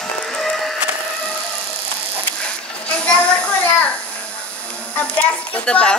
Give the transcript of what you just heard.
And then look what else. A basketball.